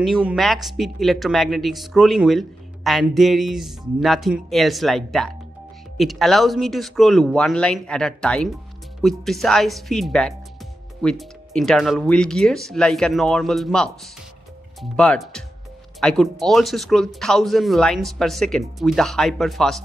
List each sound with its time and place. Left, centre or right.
0.0 s speech: centre